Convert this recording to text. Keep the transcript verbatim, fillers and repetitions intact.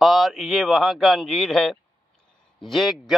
और ये वहाँ का अंजीर है। ये।